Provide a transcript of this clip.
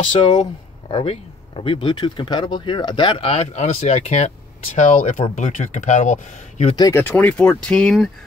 Also, are we Bluetooth compatible here? That, I honestly, I can't tell if we're Bluetooth compatible. You would think a 2014